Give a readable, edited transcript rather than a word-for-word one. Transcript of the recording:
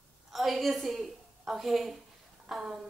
Oh, you can see, okay.